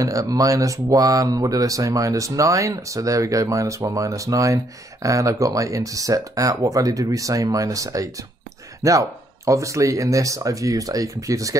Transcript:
At minus 1, what did I say, minus 9? So there we go, minus 1, minus 9. And I've got my intercept at, what value did we say, minus 8. Now, obviously in this I've used a computer sketch.